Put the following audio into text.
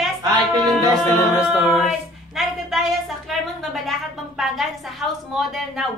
Hi, Filinvestors! Narito tayo sa Claremont, Mabalacat, Pampanga, sa house model na.